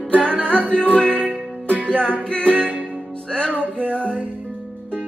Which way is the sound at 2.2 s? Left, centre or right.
Left.